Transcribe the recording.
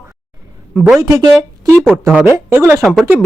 বই থেকে কি পড়তে হবে, এগুলো সম্পর্কে।